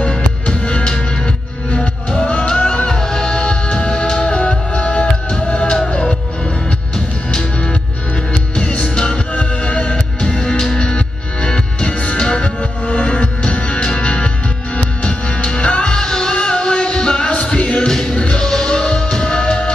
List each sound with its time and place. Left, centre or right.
1.8 s music: centre
2.5 s music: left
2.9 s music: centre
8.3 s music: left
9.9 s music: left
12.8 s music: left
16.0 s music: centre
17.5 s music: left
17.7 s music: centre
18.1 s music: left
18.4 s music: centre